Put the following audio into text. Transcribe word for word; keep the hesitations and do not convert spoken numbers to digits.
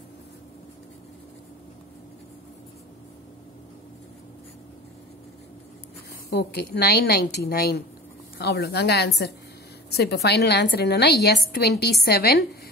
Okay, nine ninety nine. அவ்வளோதாங்க answer. So இப்போ final answer என்னன்னா S twenty seven.